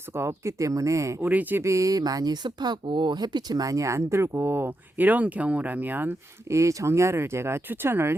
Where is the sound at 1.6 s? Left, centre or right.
Right.